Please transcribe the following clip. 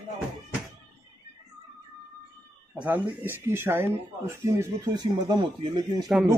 आसान भी इसकी शाइन उसकी निस्बत थोड़ी सी मदम होती है, लेकिन इसकी।